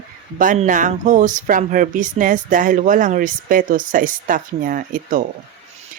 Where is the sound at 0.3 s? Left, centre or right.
Right.